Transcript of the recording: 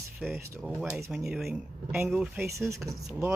First always when you're doing angled pieces, because it's a lot